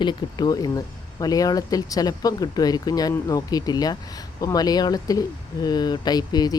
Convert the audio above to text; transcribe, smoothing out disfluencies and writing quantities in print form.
കിട്ടുമോ എന്ന്. മലയാളത്തിൽ ചിലപ്പം കിട്ടുമായിരിക്കും, ഞാൻ നോക്കിയിട്ടില്ല. അപ്പോൾ മലയാളത്തിൽ ടൈപ്പ് ചെയ്ത്.